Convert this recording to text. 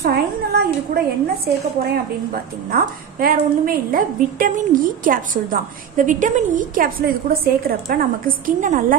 ஃபைனலாக இது கூட என்ன சேர்க்க போகிறேன் அப்படின்னு பார்த்தீங்கன்னா வேற ஒன்றுமே இல்லை, vitamin E capsule தான். இந்த vitamin E capsule இது கூட சேர்க்குறப்ப நமக்கு ஸ்கின்னை நல்லா